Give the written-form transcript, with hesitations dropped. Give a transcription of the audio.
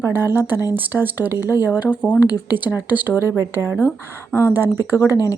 పడాల తన ఇన్స్టా స్టోరీలో ఎవరో ఫోన్ గిఫ్ట్ ఇచ్చినట్టు స్టోరీ పెట్టాడు. దాని పిక్ కూడా నేను.